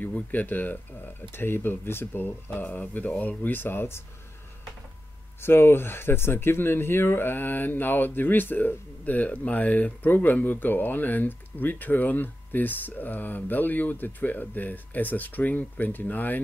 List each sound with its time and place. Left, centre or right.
0.0 s speech: left
5.4 s speech: left